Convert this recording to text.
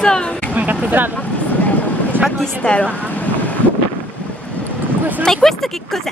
Una cattedrale. Battistero. E questo che cos'è?